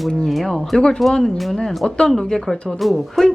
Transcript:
무늬예요. 이걸 좋아하는 이유는 어떤 룩에 걸쳐도 포인트